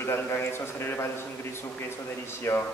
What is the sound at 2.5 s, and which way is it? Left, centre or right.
Speech, left.